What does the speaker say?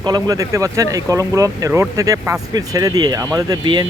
কলমগুলো দেখতে পাচ্ছেন, এই কলমগুলো রোড থেকে 5 ফিট ছেড়ে দিয়ে আমাদের যে বিএন।